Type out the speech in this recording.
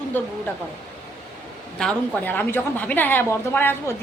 সুন্দর ভুরুটা করে, দারুণ করে। আর আমি যখন ভাবি না হ্যাঁ বর্ধমানে আসবো।